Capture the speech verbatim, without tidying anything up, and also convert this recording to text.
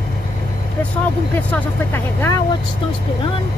Pessoal, algum pessoal já foi carregar, outros estão esperando.